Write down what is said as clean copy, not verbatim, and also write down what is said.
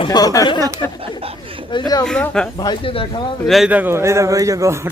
এই যে আমরা ভাইকে দেখালাম। এই দেখো, এই দেখো, এই দেখো।